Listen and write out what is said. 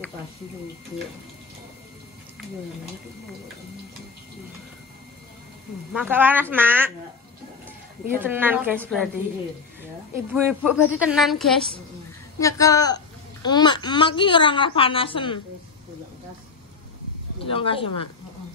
Kasih kerupuk. Ya, itu. Mak gak panas, Mak. Iya tenan, guys, berarti. Ibu-ibu berarti tenan, guys. Nyekel emak-emak iki ora ngarah panasen. Yo kasih, Mak.